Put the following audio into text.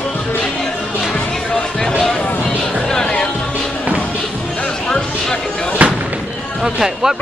Okay, what